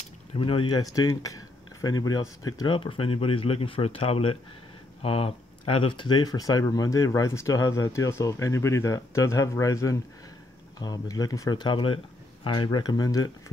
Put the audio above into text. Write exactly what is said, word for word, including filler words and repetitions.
Let me know what you guys think, if anybody else has picked it up or if anybody's looking for a tablet. Uh, as of today for Cyber Monday, Verizon still has that deal, so if anybody that does have Verizon um, is looking for a tablet, I recommend it.